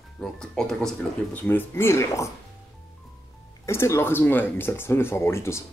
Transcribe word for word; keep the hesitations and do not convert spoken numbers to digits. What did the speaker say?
Lo que, otra cosa que les quiero presumir es mi reloj. Este reloj es uno de mis accesorios favoritos.